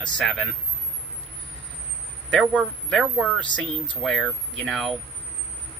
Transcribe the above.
A 7. There were scenes where, you know,